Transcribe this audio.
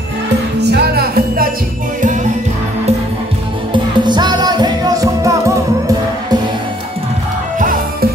사랑한다 친구야. 사랑해요 송강호.